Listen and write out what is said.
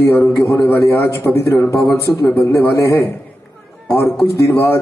और उनके होने वाले आज पवित्र और पावन सूत्र में बंधने वाले हैं और कुछ दिन बाद।